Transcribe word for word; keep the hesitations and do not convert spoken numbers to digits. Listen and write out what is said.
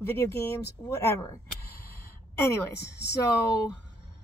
Video games, whatever. Anyways, so.